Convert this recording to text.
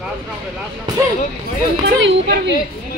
ऊपर भी, ऊपर भी।